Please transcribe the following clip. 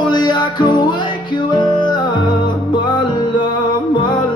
Only I could wake you up, my love, my.